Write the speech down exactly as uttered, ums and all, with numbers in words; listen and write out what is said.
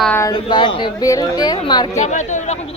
আর but বেল্টের market.